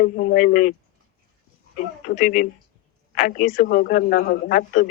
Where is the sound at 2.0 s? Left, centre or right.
Left.